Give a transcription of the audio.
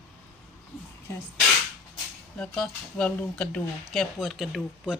แล้วก็บำรุงกระดูก แก้ปวดกระดูกปวด